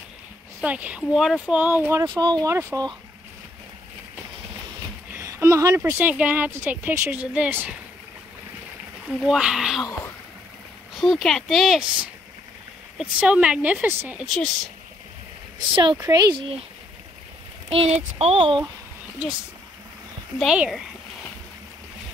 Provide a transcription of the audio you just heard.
It's like waterfall, waterfall, waterfall. I'm 100% gonna have to take pictures of this. Wow. Look at this. It's so magnificent. It's just so crazy. And it's all just there.